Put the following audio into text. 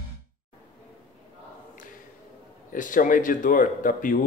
Este é o medidor da Piu.